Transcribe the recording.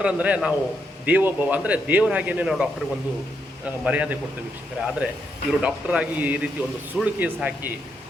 ಅಂದರೆ ನಾವು ದೇವೋಭವ, ಅಂದರೆ ದೇವರ ಹಾಗೇನೆ ನಾವು ಡಾಕ್ಟರ್ಗೆ ಒಂದು ಮರ್ಯಾದೆ ಕೊಡ್ತೇವೆ ವೀಕ್ಷಕರೇ. ಆದರೆ ಇವರು ಡಾಕ್ಟರ್ ಆಗಿ ಈ ರೀತಿ ಒಂದು ಸುಳ್ಳು ಕೇಸ್ ಹಾಕಿ.